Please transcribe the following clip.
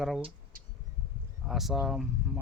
करावं असा.